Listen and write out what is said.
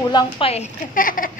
Kulang pa eh.